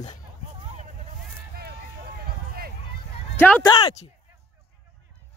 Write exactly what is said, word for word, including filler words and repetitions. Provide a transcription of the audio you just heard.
Tchau, Tati!